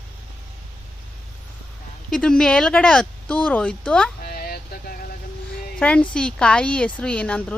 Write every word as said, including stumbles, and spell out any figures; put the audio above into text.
ಇದ್ರ ಮೇಲ್ಗಡೆ ಹತ್ತೂರು ಹೋಯ್ತು. ಫ್ರೆಂಡ್ಸ್, ಈ ಕಾಯಿ ಹೆಸರು ಏನಂದ್ರು?